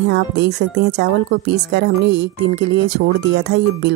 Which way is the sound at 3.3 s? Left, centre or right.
Right.